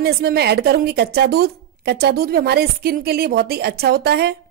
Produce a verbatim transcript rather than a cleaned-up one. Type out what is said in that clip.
इसमें मैं ऐड करूंगी कच्चा दूध। कच्चा दूध भी हमारे स्किन के लिए बहुत ही अच्छा होता है।